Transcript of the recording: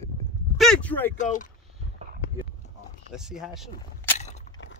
Big Draco. Yeah. Let's see how it shoots.